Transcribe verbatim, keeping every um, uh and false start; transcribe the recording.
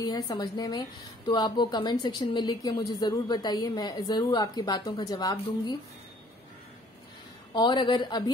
है समझने में, तो आप वो कमेंट सेक्शन में लिख के मुझे ज़रूर बताइए, मैं ज़रूर आपकी बातों का जवाब दूंगी। और अगर अभी।